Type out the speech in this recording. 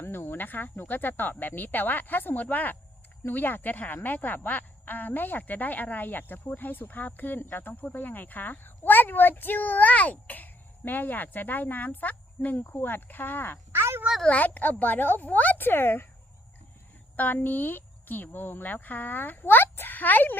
หนูนะคะ หนูก็จะตอบแบบนี้ แต่ว่าถ้าสมมติว่าหนูอยากจะถามแม่กลับว่าแม่อยากจะได้อะไร อยากจะพูดให้สุภาพขึ้น เราต้องพูดว่ายังไงคะ What would you like? แม่อยากจะได้น้ำสักหนึ่งขวดค่ะ I would like a bottle of water. ตอนนี้กี่โมงแล้วคะ What time